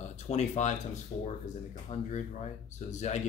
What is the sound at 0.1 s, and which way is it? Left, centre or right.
Speech, left.